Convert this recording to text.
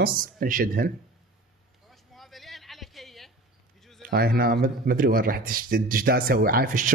نشدهن. هاي هنا ما أدري وين راح ايش دا أسوي، عايف.